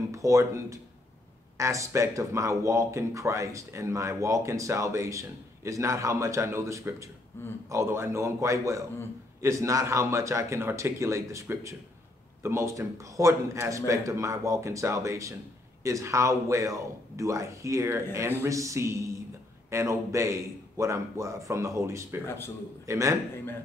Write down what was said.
Important aspect of my walk in Christ and my walk in salvation is not how much I know the scripture, although I know them quite well. It's not how much I can articulate the scripture. The most important aspect of my walk in salvation is how well do I hear and receive and obey what I'm from the Holy Spirit. Absolutely. Amen? Amen.